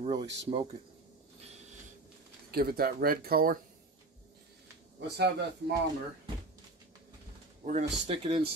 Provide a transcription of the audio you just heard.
Really smoke it. Give it that red color. Let's have that thermometer. We're going to stick it in.